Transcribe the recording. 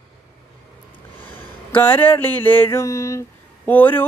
കരളിലെഴും ഒരു.